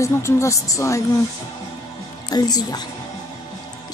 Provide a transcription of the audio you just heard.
Noch den Rest zeigen. Also ja.